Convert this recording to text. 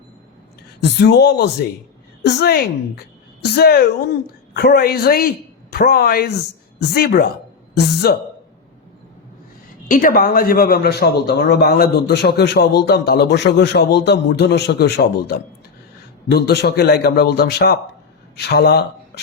Zoology, zinc, zone, crazy, prize, zebra, z. এটা বাংলা যেভাবে আমরা স বলতাম, আমরা বাংলা দন্ত সকেও স বলতাম, তালব্য সকেও স বলতাম, মূর্ধন্য সকেও স বলতাম। দন্ত সকে লাইক আমরা বলতাম সাপ, শালা।